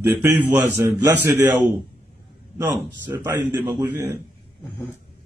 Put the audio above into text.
Des pays voisins, de la CEDEAO. Non, ce n'est pas une démagogie. Hein.